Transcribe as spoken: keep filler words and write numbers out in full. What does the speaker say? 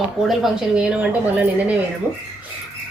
మా కోడలు ఫంక్షన్ పోయినామంటే మళ్ళీ నిన్ననే పోయినాము.